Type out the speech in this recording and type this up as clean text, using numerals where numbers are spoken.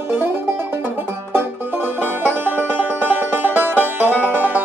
(no speech)